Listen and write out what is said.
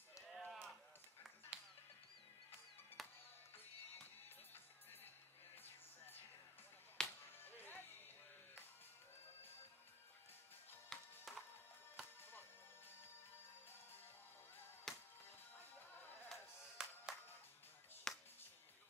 Yeah.